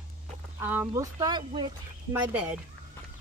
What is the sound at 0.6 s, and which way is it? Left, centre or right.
Speech, centre.